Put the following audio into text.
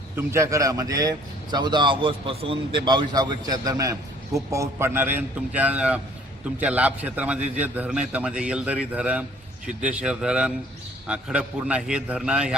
तुमच्याकडं म्हणजे 14 ऑगस्टपासून ते 22 ऑगस्टच्या दरम्यान खूप पाऊस पडणार आहे आणि तुमच्या तुमच्या लाभ क्षेत्रामध्ये जे धरणं आहेत, म्हणजे येलदरी धरण, सिद्धेश्वर धरण, खडकपूर्णा हे धरणं ह्या.